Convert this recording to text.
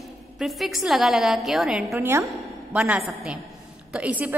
Prefix लगा लगा के और एंटोनियम बना सकते हैं। तो इसी पे।